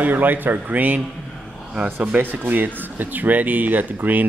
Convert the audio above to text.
Your lights are green, so basically it's ready. You got the green.